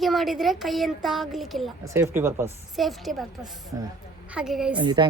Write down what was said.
ಹೀಗೆ ಮಾಡಿದ್ರೆ ಕೈ ಎಂತ ಆಗ್ಲಿಕ್ಕಿಲ್ಲ. Safety purpose. Safety purpose. ಹಾಗೆ ಗೈಸ್. ಒಂಜಿ.